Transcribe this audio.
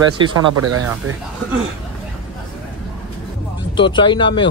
वैसे ही सोना पड़ेगा यहाँ पे। तो चाइना में।